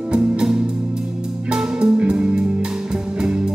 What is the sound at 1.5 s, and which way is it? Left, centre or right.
Music, centre.